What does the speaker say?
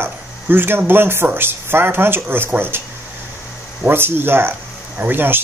Who's going to blink first? Fire Punch or Earthquake? What's he got? Are we going to